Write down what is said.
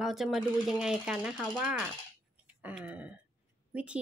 เราจะมาดูยังไงกันนะคะว่า วิธี